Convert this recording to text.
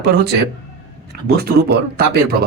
তারপর হচ্ছে বস্তুর উপর তাপের প্রভাব।